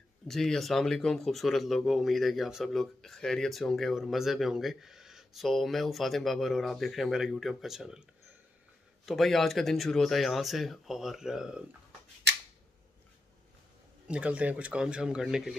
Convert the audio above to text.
जी अस्सलाम वालेकुम खूबसूरत लोगों, उम्मीद है कि आप सब लोग खैरियत से होंगे और मज़े में होंगे। सो मैं हूँ फ़ातिम बाबर और आप देख रहे हैं मेरा यूट्यूब का चैनल। तो भाई आज का दिन शुरू होता है यहाँ से और निकलते हैं कुछ काम शाम करने के लिए।